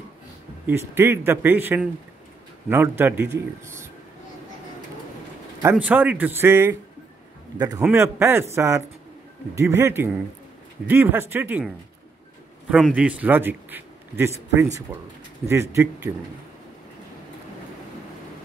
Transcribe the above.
Is treat the patient, not the disease. I am sorry to say that homeopaths are deviating, devastating from this logic, this principle, this dictum.